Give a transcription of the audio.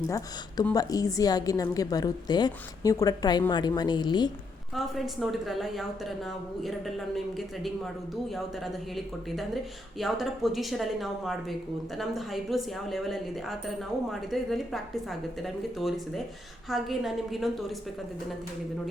ತುಂಬ ಈಸಿಯಾಗಿ ನಮಗೆ ಬರುತ್ತೆ. ನೀವು ಕೂಡ ಟ್ರೈ ಮಾಡಿ ಮನೆಯಲ್ಲಿ. ಫ್ರೆಂಡ್ಸ್, ನೋಡಿದ್ರಲ್ಲ ಯಾವ ಥರ ನಾವು ಎರಡೆಲ್ಲ ನಿಮಗೆ ಥ್ರೆಡಿಂಗ್ ಮಾಡೋದು ಯಾವ ಥರ ಅಂತ ಹೇಳಿಕೊಟ್ಟಿದ್ದೆ. ಅಂದರೆ ಯಾವ ಥರ ಪೊಸಿಷನಲ್ಲಿ ನಾವು ಮಾಡಬೇಕು ಅಂತ, ನಮ್ಮದು ಐಬ್ರೋಸ್ ಯಾವ ಲೆವೆಲಲ್ಲಿದೆ ಆ ಥರ ನಾವು ಮಾಡಿದರೆ ಇದರಲ್ಲಿ ಪ್ರಾಕ್ಟೀಸ್ ಆಗುತ್ತೆ, ನಮಗೆ ತೋರಿಸಿದೆ. ಹಾಗೆ ನಾನು ನಿಮ್ಗೆ ಇನ್ನೊಂದು ತೋರಿಸ್ಬೇಕಂತಿದ್ದೇನೆ ಅಂತ ಹೇಳಿದೆ ನೋಡಿ.